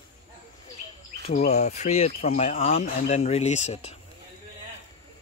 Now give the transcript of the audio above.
To free it from my arm and then release it.